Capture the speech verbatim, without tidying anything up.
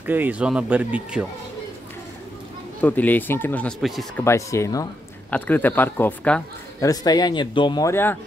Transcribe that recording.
И зона барбекю. Тут и лесенки, нужно спуститься к бассейну. Открытая парковка. Расстояние до моря.